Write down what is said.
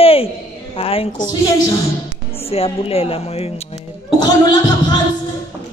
Hey, hayi Nkosi. Sifike njani? Siyabulela Moya Oyingcwele. Ukhona ulapha phansi.